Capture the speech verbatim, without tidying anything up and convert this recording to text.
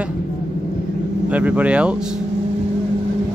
And everybody else.